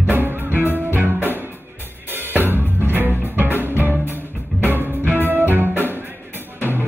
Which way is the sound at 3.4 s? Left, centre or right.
Left.